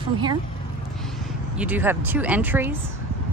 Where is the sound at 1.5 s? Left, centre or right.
Centre.